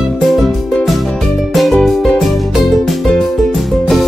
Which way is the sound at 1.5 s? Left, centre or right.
Centre.